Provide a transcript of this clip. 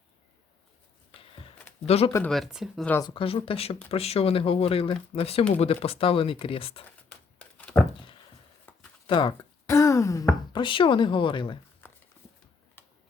До жопи дверці, зразу кажу те, про що вони говорили. На всьому буде поставлений крест. Так, про що вони говорили?